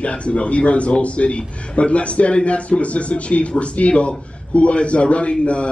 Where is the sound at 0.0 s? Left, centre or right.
Left.